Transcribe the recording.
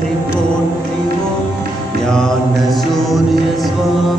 போற்றிவோம். ஞான சூரிய சுவாமி.